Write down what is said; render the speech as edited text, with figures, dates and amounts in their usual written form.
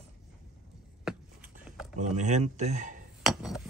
Bueno, mi gente,